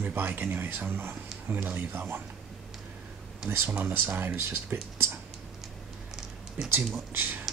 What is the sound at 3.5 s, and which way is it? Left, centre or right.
Speech, right.